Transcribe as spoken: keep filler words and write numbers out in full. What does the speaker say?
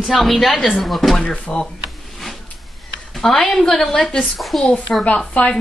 Tell me that doesn't look wonderful. I am gonna let this cool for about five